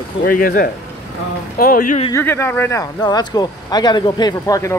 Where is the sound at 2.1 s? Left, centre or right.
Centre.